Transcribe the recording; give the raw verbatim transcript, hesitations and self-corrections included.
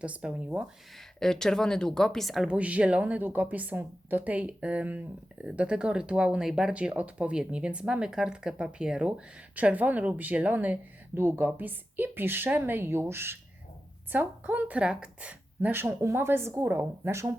To spełniło. Czerwony długopis albo zielony długopis są do, tej, do tego rytuału najbardziej odpowiedni. Więc mamy kartkę papieru, czerwony lub zielony długopis i piszemy już co? Kontrakt, naszą umowę z górą, naszą